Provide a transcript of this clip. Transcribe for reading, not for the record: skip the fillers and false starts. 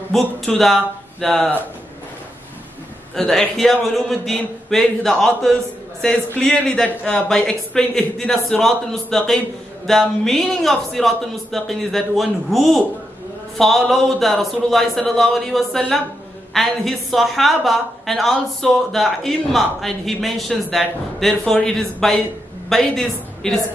Book to the Ihya Ulumuddin, where the authors says clearly that by explaining Ihdina Sirat al-Mustaqim, the meaning of Sirat al-Mustaqim is that one who follow the Rasulullah sallallahu alaihi wasallam and his Sahaba and also the Imma, and he mentions that. Therefore it is by this it is